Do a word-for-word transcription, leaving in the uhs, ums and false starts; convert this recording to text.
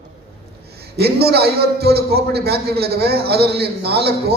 ಇನ್ನೂರ ಐವತ್ತೇಳು ಕೋಆಪರೇಟಿವ್ ಬ್ಯಾಂಕ್ಗಳಿದಾವೆ. ಅದರಲ್ಲಿ ನಾಲ್ಕು.